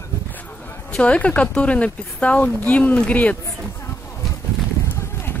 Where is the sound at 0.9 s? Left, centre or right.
Centre.